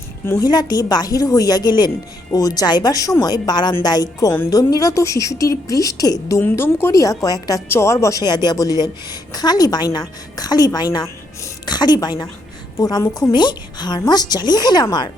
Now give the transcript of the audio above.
মহিলাটি বাহির হইয়া গেলেন ও যাইবার সময় বারান্দায় ক্রন্দননিরত শিশুটির পৃষ্ঠে দুমদুম করিয়া কয়েকটা চর বসাইয়া দিয়া বলিলেন, খালি বাইনা, খালি বাইনা, খালি বাইনা, পোড়ামুখো মেয়ে হাড়মাস জ্বালিয়ে খেলে আমার।